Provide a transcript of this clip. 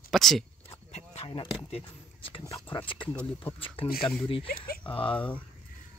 Bachi? Pad Thai na chingde. Chicken pakora, chicken lollipop, chicken tandoori,